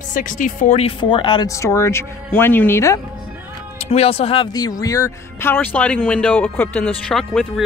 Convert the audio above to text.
60/40 for added storage when you need it. We also have the rear power sliding window equipped in this truck with rear